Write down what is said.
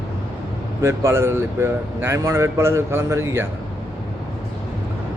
வேட்பாளர்கள் இப்போ நியாயமான வேட்பாளர்கள் களமிறங்கிக்காங்க.